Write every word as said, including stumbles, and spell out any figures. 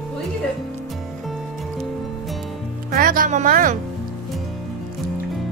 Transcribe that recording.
Ayo Kak Mama.